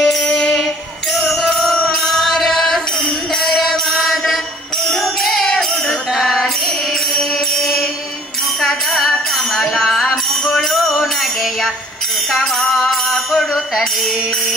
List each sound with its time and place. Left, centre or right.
0.0 s music: centre
12.3 s music: centre